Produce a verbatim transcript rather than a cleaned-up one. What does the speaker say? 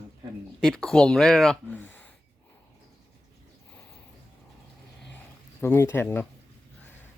แผ่น ติดขวมเลยเนาะ อืม บ่มีแท่นเนาะ